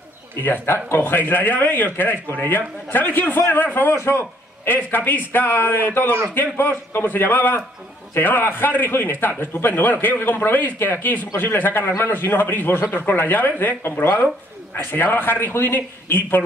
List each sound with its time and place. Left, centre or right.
0.4 s speech: left
3.9 s speech: left